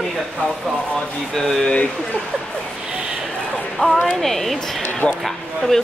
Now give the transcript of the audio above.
Need a Polestar RGB. I need Rocket. The wheel.